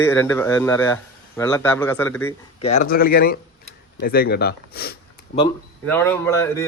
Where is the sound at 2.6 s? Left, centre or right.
Centre.